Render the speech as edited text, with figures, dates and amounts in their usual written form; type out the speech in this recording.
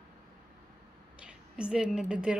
Üzerine de